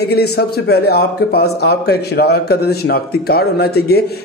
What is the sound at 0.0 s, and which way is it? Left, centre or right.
A man's voice, left.